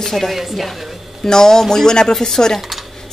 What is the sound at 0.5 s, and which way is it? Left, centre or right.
Speech, centre.